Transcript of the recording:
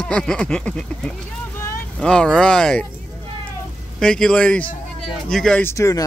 There you go, bud. All right. Thank you, ladies. You guys too now.